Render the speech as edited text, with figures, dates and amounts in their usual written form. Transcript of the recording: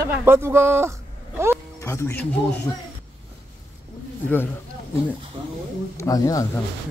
바둑아. 바둑이 충성하소서. 이리 와, 이리 와. 아니야, 안 사나.